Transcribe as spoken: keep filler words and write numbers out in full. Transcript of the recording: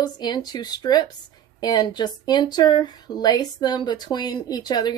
Into strips and just interlace them between each other.